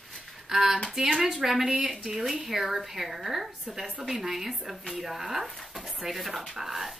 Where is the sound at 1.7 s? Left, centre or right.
Centre.